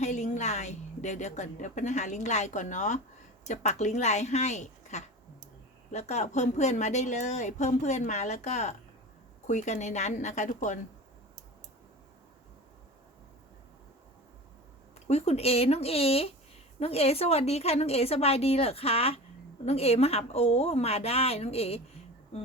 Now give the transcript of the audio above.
ให้ลิงก์ไลน์เดี๋ยวก่อนเดี๋ยวปัญหาลิงก์ไลน์ก่อนเนาะจะปักลิงก์ไลน์ให้ค่ะ แล้วก็เพิ่มเพื่อนมาได้เลย เพิ่มเพื่อนมาแล้วก็ คุยกันในนั้นนะคะ ทุกคน อุ้ยคุณเอ น้องเอ น้องเอ สวัสดีค่ะ น้องเอสบายดีเหรอคะ น้องเอมาหาโอ้มาได้น้องเอ